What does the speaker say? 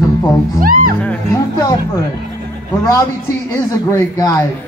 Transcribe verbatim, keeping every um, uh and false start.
Folks. You fell for it. But Robbie T is a great guy.